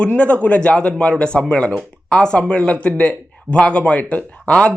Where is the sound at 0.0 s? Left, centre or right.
Left.